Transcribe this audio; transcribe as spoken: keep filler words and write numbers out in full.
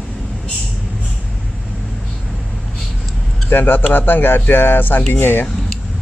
Dan rata-rata nggak ada sandinya ya.